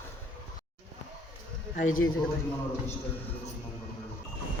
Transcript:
এই যে।